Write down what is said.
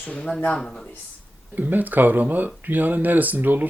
Üslubundan ne anlamalıyız? Ümmet kavramı dünyanın neresinde olursa